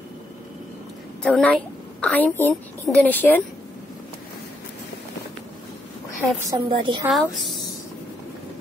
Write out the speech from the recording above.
So now I'm in Indonesian. Have somebody house.